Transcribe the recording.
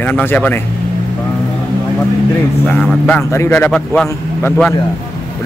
Dengan Bang siapa nih? Bang Ahmad Idris. Bang Ahmad. Bang, tadi udah dapat uang bantuan? Udah.